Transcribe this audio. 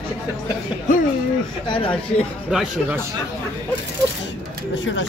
Rashi. Rashi, Rashi. Rashi, Rashi.